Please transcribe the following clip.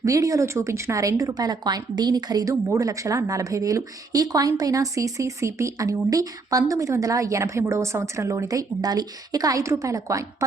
వీడియోలో చూపించిన 2 రూపాయల కాయిన్, దీని ఖరీదు 3,40,000. ఈ కాయిన్ పైన CCCP అని ఉండి 1983వ సంవత్సరంలోనిదై ఉండాలి. ఇక 5 రూపాయల కాయిన్.